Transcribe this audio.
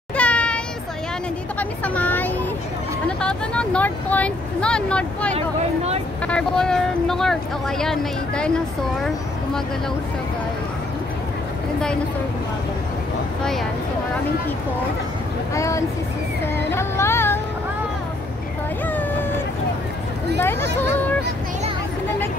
Guys! Ayan, nandito kami sa may, ano tawag no? North Point. No, North Point. Harbor North. Harbor North. Oh, ayan, may dinosaur. Gumagalaw siya, guys. Yung dinosaur gumagalaw. So, ayan. So, maraming people. Ayun, si Susan. Hello! So, ayan. Yung dinosaur. Sila.